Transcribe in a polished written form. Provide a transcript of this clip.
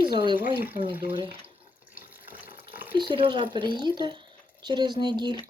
І заливаю помідори. І Сережа приїде через недільку.